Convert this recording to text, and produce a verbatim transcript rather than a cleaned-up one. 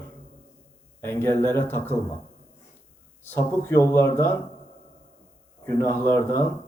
Engellere takılma. Sapık yollardan, günahlardan.